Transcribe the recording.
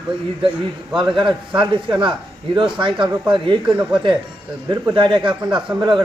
ఈ వాళ్ళ కన్నా శాలరీస్ కన్నా ఈరోజు సాయంకాలం రూపాయలు వేయకుండా పోతే మెరుపు దాడే కాకుండా సమ్మెలో.